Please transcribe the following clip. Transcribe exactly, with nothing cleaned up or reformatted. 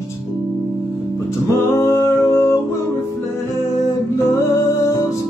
But tomorrow will reflect love's.